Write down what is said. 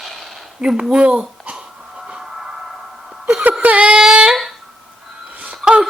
이게 뭐야? 아,